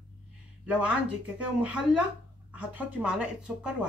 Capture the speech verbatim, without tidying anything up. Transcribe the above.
لو عندك كاكاو محلى هتحطي معلقه سكر.